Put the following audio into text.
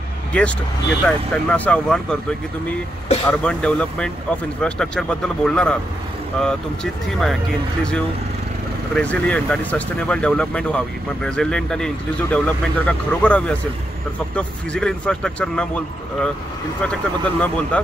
Guest येत आहेत त्यांना असं आव्हान करतोय की तुम्ही urban development of इन्फ्रास्ट्रक्चरबद्दल बोलणार आहात. तुमची थीम आहे की इन्क्लुझिव्ह, रेझिलियंट आणि सस्टेनेबल डेव्हलपमेंट व्हावी. पण रेझिलियंट आणि इन्क्लुझिव्ह डेव्हलपमेंट जर का खरोखर हवी असेल तर फक्त फिजिकल इन्फ्रास्ट्रक्चरबद्दल न बोलता.